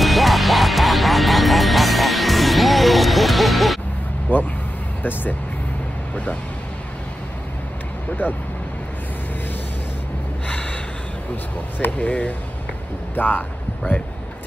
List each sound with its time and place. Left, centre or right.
0.0 s music: centre
4.3 s vehicle: left
8.2 s speech: left
11.8 s speech: left